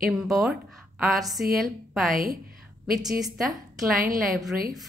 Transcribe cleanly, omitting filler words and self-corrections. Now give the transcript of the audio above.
Import rclpy, which is the client library